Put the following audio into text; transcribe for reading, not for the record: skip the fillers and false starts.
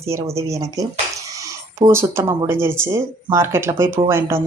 செய்கிற உதவி எனக்கு. பூ சுத்தமாக முடிஞ்சிருச்சு. மார்க்கெட்டில் போய் பூ வாங்கிட்டு வந்தோம்.